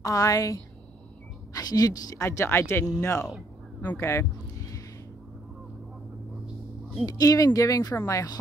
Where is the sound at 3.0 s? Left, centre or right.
Left.